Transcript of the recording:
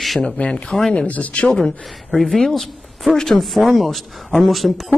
Of mankind and as his children reveals first and foremost our most important